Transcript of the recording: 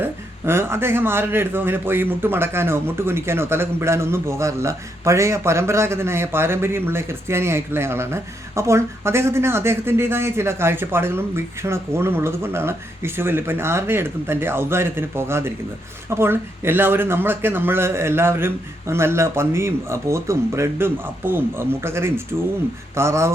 അദ്ദേഹം ആരുടെ അടുത്തും അങ്ങനെ പോയി മുട്ടുമടക്കാനോ മുട്ടുകുനിക്കാനോ തല കുമ്പിടാനോ ഒന്നും പോകാറില്ല. പഴയ പരമ്പരാഗതനായ പാരമ്പര്യമുള്ള ക്രിസ്ത്യാനിയായിട്ടുള്ള ആളാണ്. അപ്പോൾ അദ്ദേഹത്തിന് അദ്ദേഹത്തിന്റേതായ ചില കാഴ്ചപ്പാടുകളും വീക്ഷണ കോണുമുള്ളത് കൊണ്ടാണ് ഈശോ വല്യപ്പൻ ആരുടെ അടുത്തും തന്റെ ഔദാര്യത്തിന് പോകാതിരിക്കുന്നത്. അപ്പോൾ എല്ലാവരും നമ്മൾ എല്ലാവരും നല്ല പന്നിയും പോത്തും ബ്രെഡും അപ്പവും മുട്ടക്കറിയും സ്റ്റൂവും താറാവ്.